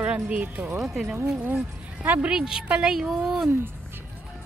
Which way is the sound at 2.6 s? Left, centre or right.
Right.